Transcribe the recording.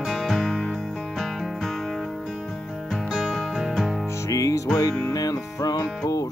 She's waiting in the front porch.